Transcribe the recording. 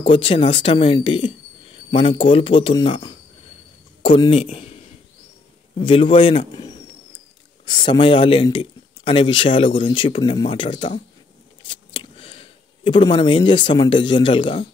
వచ్చే నష్టం ఏంటి, మనం కోల్పోతున్న కొన్ని విలువైన సమయాలు ఏంటి అనే విషయాల గురించి ఇప్పుడు నేను మాట్లాడతా. ఇప్పుడు మనం ఏం చేస్తామంటే జనరల్గా.